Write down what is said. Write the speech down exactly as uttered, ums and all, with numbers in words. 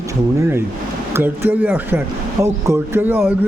ठेवणं नाही. कर्तव्य असतात. अहो, कर्तव्य ऑलरेडी.